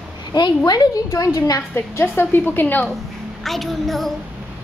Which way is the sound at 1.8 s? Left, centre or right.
Left.